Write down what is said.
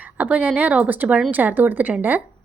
അപ്പോൾ ഞാൻ റോബസ്റ്റ് പഴം ചേർത്ത് കൊടുത്തിട്ടുണ്ട്.